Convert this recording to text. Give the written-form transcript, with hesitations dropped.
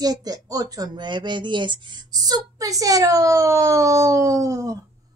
7, 8, 9, 10. ¡Super Cero!